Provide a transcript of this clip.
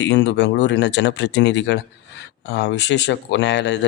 ಇಂದು ಬೆಂಗಳೂರಿನ ಜನಪ್ರತಿನಿಧಿಗಳ ವಿಶೇಷ ನ್ಯಾಯಾಲಯದಲ್ಲಿ.